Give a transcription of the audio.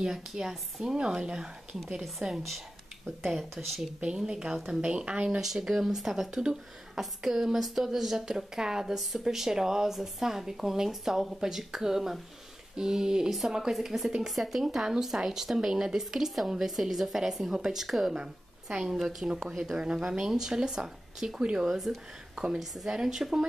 E aqui é assim, olha, que interessante. O teto, achei bem legal também. Ai, nós chegamos, tava tudo, as camas todas já trocadas, super cheirosas, sabe? Com lençol, roupa de cama. E isso é uma coisa que você tem que se atentar no site também, na descrição, ver se eles oferecem roupa de cama. Saindo aqui no corredor novamente, olha só, que curioso como eles fizeram tipo uma